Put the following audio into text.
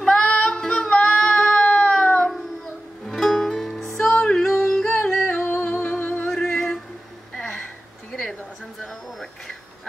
Mamma, mamma, sono lunghe le ore. Ti credo, senza lavoro.